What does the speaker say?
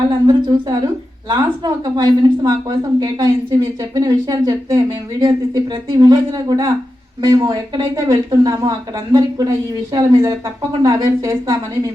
వాళ్ళందరూ చూశారు. లాస్ట్లో ఒక 5 మినిట్స్ మా కోసం కేటాయించి మీరు చెప్పిన విషయాలు చెప్తే మేము వీడియో తీసి ప్రతి విలేజ్లో కూడా మేము ఎక్కడైతే వెళ్తున్నామో అక్కడ అందరికి కూడా ఈ విషయాల మీద తప్పకుండా అవేర్ చేస్తామని.